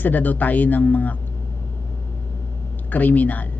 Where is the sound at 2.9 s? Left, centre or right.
Left.